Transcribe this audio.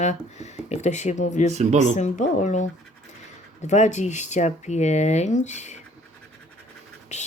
Jak to się mówi? Symbolu. Symbolu. 25.